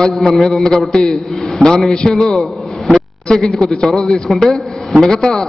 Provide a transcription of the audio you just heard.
బాధ్యత మన మీద ఉంది కాబట్టి దాని విషయంలో ప్రత్యేకించి కొద్ది చొరవ తీసుకుంటే మిగతా.